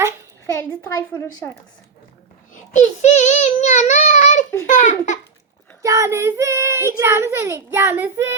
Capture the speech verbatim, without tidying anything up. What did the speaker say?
Ferdi Tayfur'un şarkısı. İçim yanar. Canısı, ikramı söyle. Canısı.